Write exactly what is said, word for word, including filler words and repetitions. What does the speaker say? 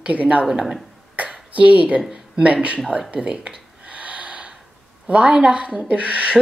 Die genau genommen jeden Menschen heute bewegt. Weihnachten ist schön.